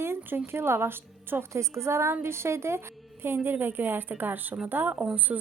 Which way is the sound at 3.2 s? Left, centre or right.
Right.